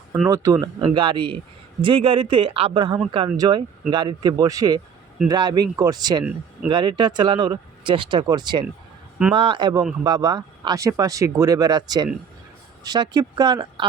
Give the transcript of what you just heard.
নতুন গাড়ি, যে গাড়িতে আব্রাহাম খান জয় গাড়িতে বসে ড্রাইভিং করছেন, গাড়িটা চালানোর চেষ্টা করছেন। মা এবং বাবা আশেপাশে ঘুরে বেড়াচ্ছেন। শাকিব খান।